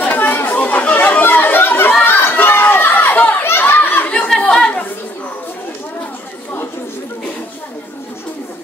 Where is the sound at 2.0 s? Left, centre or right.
Left.